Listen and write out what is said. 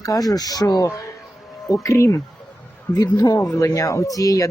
Кажу, що окрім відновлення оцієї.